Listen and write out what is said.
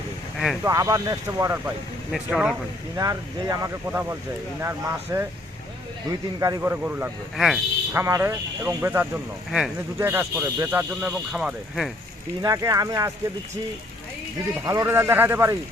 কিন্তু আবার next order পাই। Next order পান। ইনার যেই আমাকে কথা বলছে, ইনার মাসে 2-3 গাড়ি করে গরু লাগবে খামারে এবং বেচার জন্য। ইনি দুটাই কাজ করে, বেচার জন্য এবং খামারে। ইনাকে আমি আজকে দিচ্ছি, যদি ভালো রেজাল্ট দেখাতে পারি।